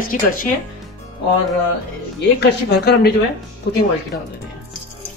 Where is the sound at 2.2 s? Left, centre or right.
Left.